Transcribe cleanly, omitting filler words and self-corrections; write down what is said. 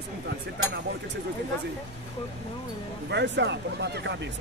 Se ele tá na bola, o que vocês dois têm que fazer? Conversar, para não bater cabeça.